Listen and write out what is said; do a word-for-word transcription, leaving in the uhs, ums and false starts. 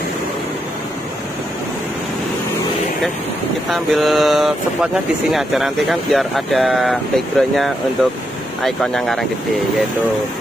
Oke, kita ambil spotnya di sini aja nanti kan biar ada backgroundnya untuk ikonnya Karanggede, yaitu.